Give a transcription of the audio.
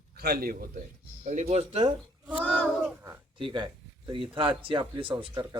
खाली होत आहे. कळली गोष्ट? हा, ठीक आहे. तर इथं आजची आपली संस्कार.